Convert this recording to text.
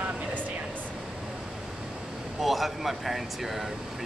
In the stands? Well, having my parents here are pretty